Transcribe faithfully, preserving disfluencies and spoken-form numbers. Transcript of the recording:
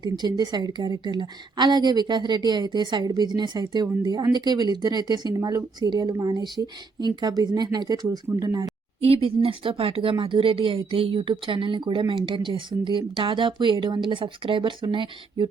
నటించింది సైడ్ క్యారెక్టర్లో. అలాగే వికాస్ రెడ్డి అయితే సైడ్ బిజినెస్ అయితే ఉంది. అందుకే వీళ్ళిద్దరు అయితే సినిమాలు, సీరియల్ మానేసి ఇంకా బిజినెస్ని అయితే చూసుకుంటున్నారు. ఈ బిజినెస్తో పాటుగా మధురెడ్డి అయితే యూట్యూబ్ ఛానల్ని కూడా మెయింటైన్ చేస్తుంది. దాదాపు ఏడు వందల సబ్స్క్రైబర్స్ ఉన్నాయి.